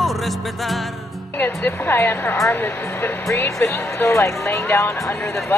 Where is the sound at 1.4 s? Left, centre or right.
Left.